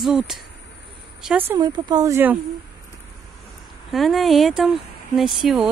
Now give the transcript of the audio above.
Сейчас и мы поползем. А на этом на сегодня.